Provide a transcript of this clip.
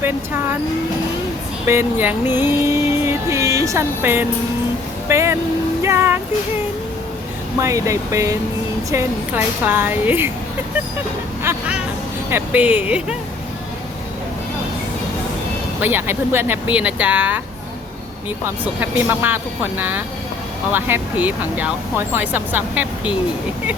เป็นฉัน เป็นอย่างนี้ที่ฉันเป็น เป็นอย่างที่เห็น ไม่ได้เป็นเช่นใครๆ Happy ก็อยากให้เพื่อนๆ happy นะจ๊ะ มีความสุข happy มากๆทุกคนนะ เพราะว่า happy 朋友開開心心 happy。